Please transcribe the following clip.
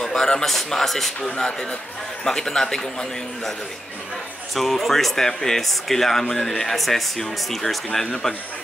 Para mas ma-assess po natin at makita natin kung ano yung gagawin. So first step is kailangan muna nila assess yung sneakers, lalo na pag